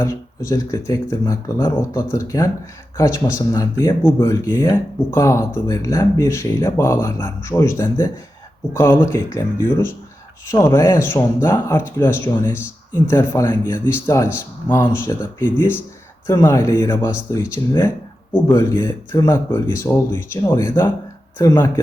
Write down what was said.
Özellikle tek tırnaklılar otlatırken kaçmasınlar diye bu bölgeye buka adı verilen bir şeyle bağlarlarmış. O yüzden de bukağılık eklemi diyoruz. Sonra en sonda articulationes interphalangeae distalis manus ya da pedis tırnağıyla yere bastığı için ve bu bölge tırnak bölgesi olduğu için oraya da tırnak.